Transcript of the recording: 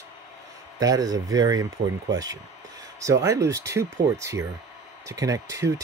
That is a very important question. So I lose two ports here to connect two